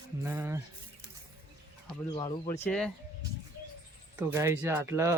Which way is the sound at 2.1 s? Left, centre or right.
Centre.